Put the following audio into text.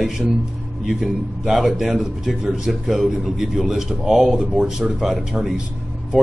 You can dial it down to the particular zip code, and it'll give you a list of all the board certified attorneys for